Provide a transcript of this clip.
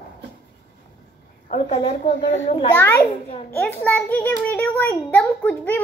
और कलर को अगर हम लोग गाइस इस लड़की के वीडियो को एकदम कुछ भी।